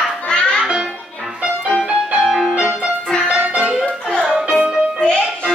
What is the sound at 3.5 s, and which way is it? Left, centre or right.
Music, right.